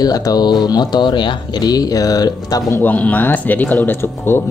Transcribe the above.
Atau motor ya. Jadi tabung uang emas. Jadi kalau udah cukup.